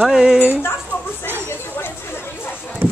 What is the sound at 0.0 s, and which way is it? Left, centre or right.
Speech, centre.